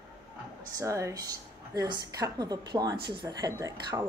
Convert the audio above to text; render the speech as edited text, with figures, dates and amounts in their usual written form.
So there's a couple of appliances that had that colour.